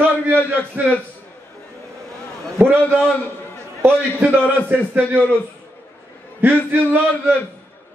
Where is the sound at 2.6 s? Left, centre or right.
Right.